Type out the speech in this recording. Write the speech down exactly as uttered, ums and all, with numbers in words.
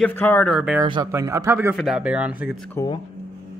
Gift card or a bear or something. I'd probably go for that bear, honestly, it's cool.